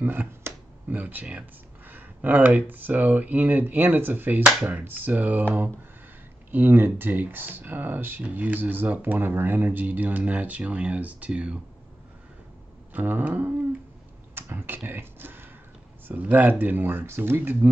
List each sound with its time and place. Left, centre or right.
0.0 s a sound: right
2.7 s speech: right
12.9 s speech: right